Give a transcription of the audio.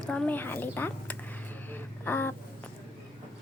သွားမယ့်ဟာလေးပါ။အာ။